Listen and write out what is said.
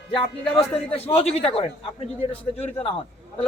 যে আপনি ব্যবস্থা নিতে সহযোগিতা করেন, আপনি যদি এটার সাথে জড়িত না হন তাহলে।